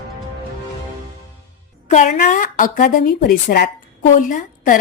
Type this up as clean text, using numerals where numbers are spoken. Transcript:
कर्नाळा अकादमी परिसरात कोल्हा.